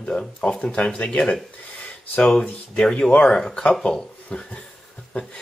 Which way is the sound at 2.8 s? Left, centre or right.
Centre.